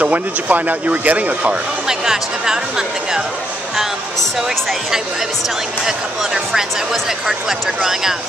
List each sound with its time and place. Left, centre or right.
0.0 s speech: right
1.9 s speech: centre
3.7 s speech: centre
5.9 s speech: centre